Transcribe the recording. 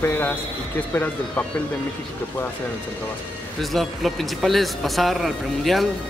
¿Y qué esperas del papel de México que pueda hacer en el Centrobasket? Pues lo principal es pasar al premundial.